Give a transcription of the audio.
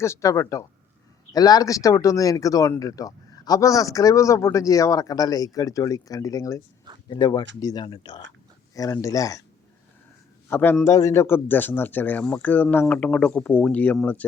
ഇഷ്ടപ്പെട്ടോ? എല്ലാവർക്കും ഇഷ്ടപ്പെട്ടു എന്ന് എനിക്ക് തോന്നുന്നുണ്ട് കേട്ടോ. അപ്പോൾ സബ്സ്ക്രൈബും സപ്പോർട്ടും ചെയ്യാൻ മറക്കണ്ട. ലൈക്ക് അടിച്ചോളി. കണ്ടില്ല നിങ്ങൾ, എന്റെ വണ്ടി ഇതാണ് കേട്ടോ. ഏറുണ്ട് അല്ലേ? അപ്പോൾ എന്താ ഇതിന്റെ ഒക്കെ ഉദ്ദേശം എന്ന് വെച്ചാൽ നമുക്ക് ഒന്ന് അങ്ങോട്ടും ഇങ്ങോട്ടൊക്കെ പോവുകയും ചെയ്യാം. നമ്മൾ.